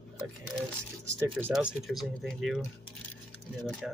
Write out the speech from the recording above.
Okay, let's get the stickers out, see if there's anything new. Let me look at.